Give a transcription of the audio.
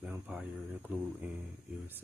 Vampire include in.